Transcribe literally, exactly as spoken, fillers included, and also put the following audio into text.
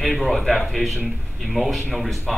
Behavioral adaptation, emotional response.